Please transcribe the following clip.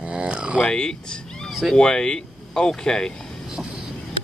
Wait. Sit. Wait. Okay.